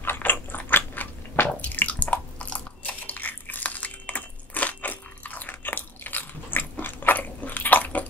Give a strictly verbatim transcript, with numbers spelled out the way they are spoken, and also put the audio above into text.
(no speech)